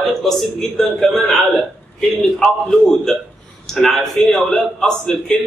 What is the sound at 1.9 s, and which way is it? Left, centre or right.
A man's voice, centre.